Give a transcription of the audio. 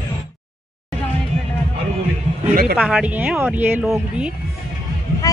ये भी पहाड़ी हैं और ये लोग भी।